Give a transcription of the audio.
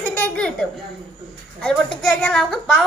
Egg കിട്ടും. അത് പൊട്ടിച്ചു കഴിഞ്ഞാൽ നമുക്ക് പവർ.